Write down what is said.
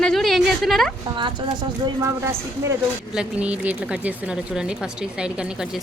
చూడు ఏం చేస్తున్నాడా. ఇట్లా నీట్గా ఇట్లా కట్ చేస్తున్నారు చూడండి. ఫస్ట్ ఈ సైడ్కి అన్ని కట్.